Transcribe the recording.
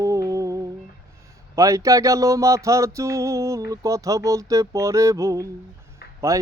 পাইকা গেল মাথার চুল, কথা বলতে পরে ভুল।